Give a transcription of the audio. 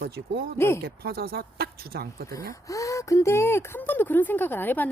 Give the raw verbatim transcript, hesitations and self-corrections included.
네. 넓게 퍼져서 딱 주저앉거든요. 아, 근데 한 번도 그런 생각을 안 해봤는데.